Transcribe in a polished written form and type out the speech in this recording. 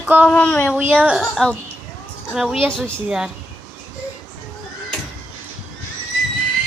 ¿Cómo me voy a suicidar?